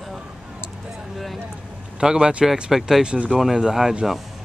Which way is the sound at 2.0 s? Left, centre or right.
Centre.